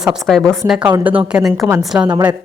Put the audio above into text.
സബ്സ്ക്രൈബേഴ്സിന്റെ count നോക്കിയാൽ നിങ്ങൾക്ക് മനസ്സിലാവും നമ്മൾ.